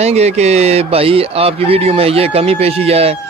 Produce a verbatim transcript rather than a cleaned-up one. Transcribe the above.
कहेंगे कि भाई आपकी वीडियो में ये कमी पेशी है।